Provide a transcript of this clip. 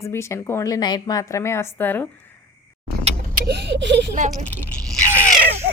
ఎగ్జిబిషన్కి only night మాత్రమే వస్తారు.